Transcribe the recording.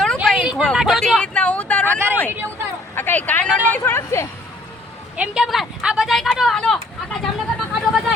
થોડું કઈ ખોટી રીતના ઉતારવાનું હોય. વિડીયો ઉતારો. આ કઈ કાનૂની થોડુંક છે. એમ કેમ આ બધાય કાઢો, હાલો, આખા જામનગરમાં કાઢો બધાય.